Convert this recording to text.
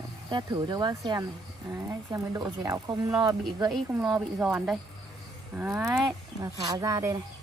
Test thử cho bác xem này. Đấy, xem cái độ dẻo, không lo bị gãy, không lo bị giòn đây. Đấy, và thả ra đây này.